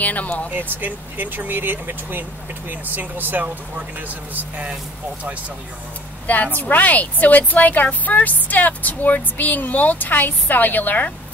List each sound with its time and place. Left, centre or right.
0.0 s a woman's voice: left
0.6 s speech: right
6.2 s a woman's voice: left